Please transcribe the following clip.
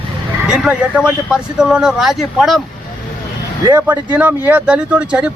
దీంట్లో ఎటువంటి పరిస్థితుల్లోనూ రాజీ పడం. రేపటి దినం ఏ దళితుడు.